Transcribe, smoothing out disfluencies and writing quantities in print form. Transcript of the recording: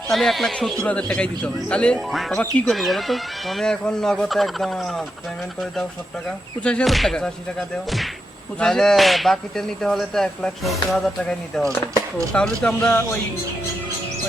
তাহলে 1,70,000 টাকাই দিতে হবে। তাহলে বাবা কি করবে বলো তো? তুমি এখন নগদ একদম পেমেন্ট করে দাও সব টাকা। 85,000 টাকা। 85 টাকা দাও। 85। নাহলে বাকিতে নিতে হলে তো 1,70,000 টাকায় নিতে হবে। তো তাহলে তো আমরা ওই।